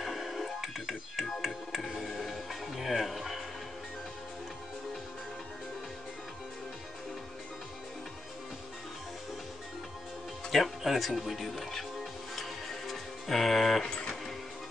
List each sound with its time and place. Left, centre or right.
0.0 s music: centre
10.5 s music: centre
13.8 s music: centre